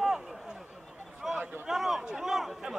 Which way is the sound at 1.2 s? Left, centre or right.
Centre.